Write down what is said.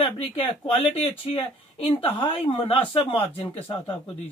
Fabric है, quality अच्छी है, इंतहाई मुनासिब मार्जिन के साथ आपको दी।